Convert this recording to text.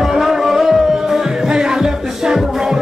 Hey, I left the chaperone.